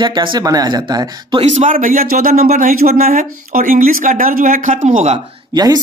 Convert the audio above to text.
कैसे बनाया जाता है। तो इस बार भैया 14 नंबर नहीं छोड़ना है और इंग्लिश का डर जो है खत्म होगा। यही।